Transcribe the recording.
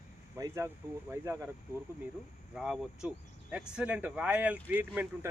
వైజాగ్ అరకు టూర్కు మీరు రావచ్చు. Excellent royal treatment ఉంటుంది.